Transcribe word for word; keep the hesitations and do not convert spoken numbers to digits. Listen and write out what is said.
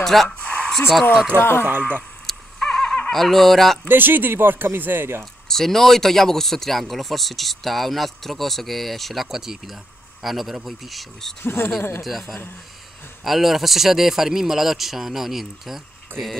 Tra... Si scotta. Troppo calda. Allora, Decidi, porca miseria. Se noi togliamo questo triangolo, forse ci sta un'altra cosa che esce l'acqua tiepida. Ah no, però poi piscia questo. No, niente, niente da fare. Allora, forse ce la deve fare Mimmo la doccia? No, niente. Credo.